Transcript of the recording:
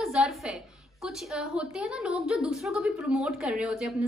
ज़र्फ है। कुछ होते हैं ना लोग जो दूसरों को भी प्रमोट कर रहे होते हैं अपने।